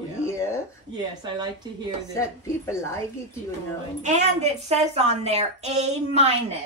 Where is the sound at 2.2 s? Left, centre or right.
Centre.